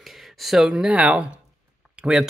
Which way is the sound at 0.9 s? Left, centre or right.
Centre.